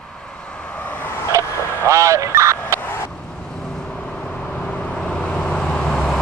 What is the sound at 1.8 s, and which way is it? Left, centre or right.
Speech, right.